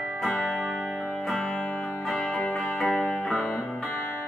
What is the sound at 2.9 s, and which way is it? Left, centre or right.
Music, left.